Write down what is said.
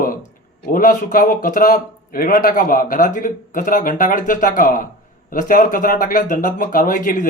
ओला, सुका व कचरा वेगळा टाकावा. घरातील कचरा घंटागाडीतच टाकावा. रस्त्यावर कचरा टाकल्यास दंडात्मक कारवाई केली जाईल.